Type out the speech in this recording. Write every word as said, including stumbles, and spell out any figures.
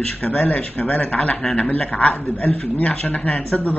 شيكابالا يا شيكابالا تعالى إحنا هنعمل لك عقد ب ألف جنيه عشان إحنا هنسدد.